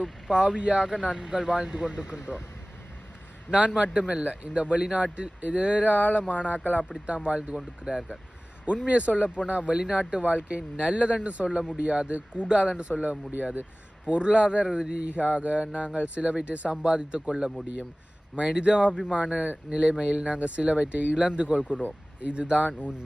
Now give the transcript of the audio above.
பாவியாக நாங்கள் வாழ்ந்து கொண்டிருக்கின்றோம். நான் மட்டுமல்ல, இந்த வெளிநாட்டில் ஏராளமானாக்கள் அப்படித்தான் வாழ்ந்து கொண்டிருக்கிறார்கள். உண்மையை சொல்ல போனால் வெளிநாட்டு வாழ்க்கை நல்லதுன்னு சொல்ல முடியாது, கூடாதுன்னு சொல்ல முடியாது. பொருளாதார ரீதியாக நாங்கள் சிலவற்றை சம்பாதித்து கொள்ள முடியும். மனிதாபிமான நிலைமையில் நாங்கள் சிலவற்றை இழந்து கொள்கிறோம். இதுதான் உண்மை.